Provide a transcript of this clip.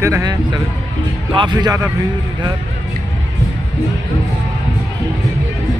रहें सभी, काफ़ी ज़्यादा भीड़ इधर।